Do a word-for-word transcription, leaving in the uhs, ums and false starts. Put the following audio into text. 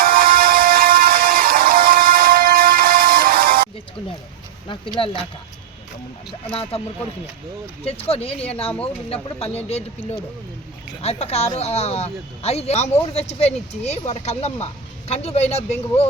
తెచ్చుకున్నాడు నాకు పిల్లలు లేక నా తమ్ముడు కొడుకుని తెచ్చుకొని నేను నా మొగుడు ఉన్నప్పుడు పన్నెండేళ్ళు పిల్లోడు అయిపోక ఆరు ఆ, ఐదు ఆ మొగుడు చచ్చిపోయినిచ్చి వాడు కన్నమ్మ కండ్లు పోయినా బెంగువు.